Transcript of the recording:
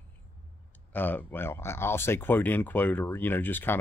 well, I'll say quote end quote, or, you know, just kind